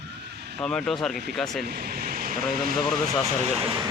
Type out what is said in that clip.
टोमॅटोसारखे पीक असेल तर एकदम जबरदस्त असा रिझल्ट येतो.